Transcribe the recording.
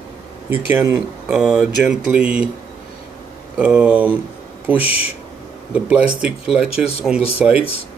You can gently push the plastic latches on the sides.